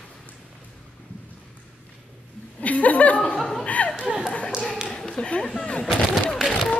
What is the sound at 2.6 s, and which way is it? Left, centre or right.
Laughter, left.